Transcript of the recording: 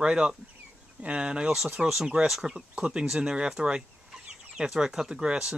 Right up. And I also throw some grass clippings in there after I cut the grass.